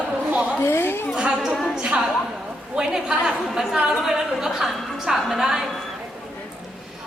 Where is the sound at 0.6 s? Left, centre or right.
Left.